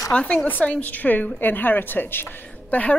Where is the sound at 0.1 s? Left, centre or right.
Left.